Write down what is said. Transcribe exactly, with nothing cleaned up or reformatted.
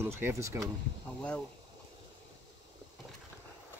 Los jefes, cabrón. A huevo.